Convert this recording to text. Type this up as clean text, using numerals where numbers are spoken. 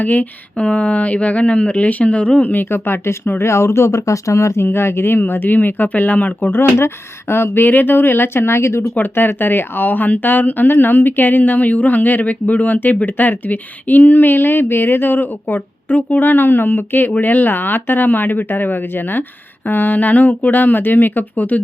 ಹಾಗೆ ಇವಾಗ ನಮ್ಮ ರಿಲೇಷನ್ದವರು ಮೇಕಪ್ ಆರ್ಟಿಸ್ಟ್ ನೋಡ್ರಿ, ಅವ್ರದ್ದು ಒಬ್ರು ಕಸ್ಟಮರ್ ಹಿಂಗಾಗಿದೆ, ಮದ್ವೆ ಮೇಕಪ್ ಎಲ್ಲ ಮಾಡಿಕೊಂಡ್ರು. ಅಂದ್ರೆ ಬೇರೆದವರು ಎಲ್ಲ ಚೆನ್ನಾಗಿ ದುಡ್ಡು ಕೊಡ್ತಾ ಇರ್ತಾರೆ, ಅಂಥವ್ರು ಅಂದ್ರೆ ನಂಬಿಕೆಯಿಂದ ಇವರು ಹಾಗೆ ಇರ್ಬೇಕು ಬಿಡು ಅಂತೇಳಿ ಬಿಡ್ತಾ ಇರ್ತೀವಿ. ಇನ್ಮೇಲೆ ಬೇರೆದವರು ಕೊಟ್ಟರು ಕೂಡ ನಾವು ನಂಬಿಕೆ ಉಳಿಯಲ್ಲ, ಆ ಥರ ಮಾಡಿಬಿಟ್ಟಾರೆ ಇವಾಗ ಜನ. ನಾನು ಕೂಡ ಮದುವೆ ಮೇಕಪ್ ಹೋದು.